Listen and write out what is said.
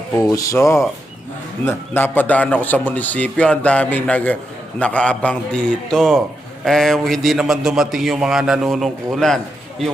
Puso. Napadaan ako sa munisipyo, ang daming nakaabang dito. Eh, hindi naman dumating yung mga nanunungkulan. Yung